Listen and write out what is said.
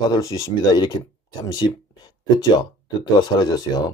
받을 수 있습니다. 이렇게 잠시 떴죠? 떴다가 사라졌어요.